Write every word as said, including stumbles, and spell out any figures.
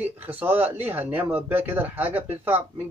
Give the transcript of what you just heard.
خسارة ليها ان هي مربيه كده الحاجة بتدفع من.